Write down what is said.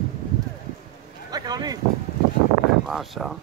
Lekker of niet? Nee, maar zo.